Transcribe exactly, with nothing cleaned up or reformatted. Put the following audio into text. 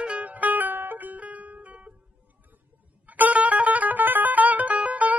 (no speech)